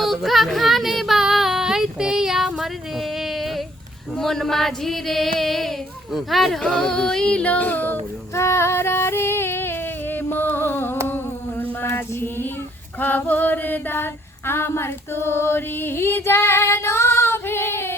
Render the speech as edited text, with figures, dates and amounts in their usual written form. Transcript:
নৌকাখানে বাইতে আমার রে মন মাঝি রে, আর হইল হারা রে মন মাঝি, খবরদার আমার তরি যেন।